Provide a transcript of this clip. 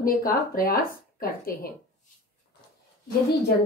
का प्रयास करते हैं। यदि।